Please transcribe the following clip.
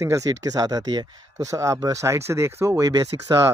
Single seat के साथ आती है। तो आप साइड से देख तो वही बेसिक सा।